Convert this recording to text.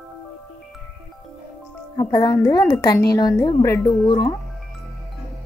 அப்போ தான் வந்து அந்த தண்ணியில் வந்து ப்ரெட்டு ஊறும்.